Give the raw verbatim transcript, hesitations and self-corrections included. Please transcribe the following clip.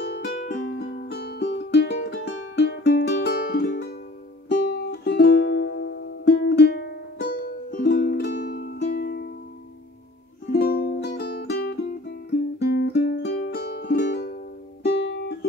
(no speech)